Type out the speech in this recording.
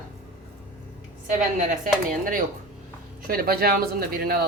Sevenlere, sevmeyenlere yok. Şöyle bacağımızın da birini alalım.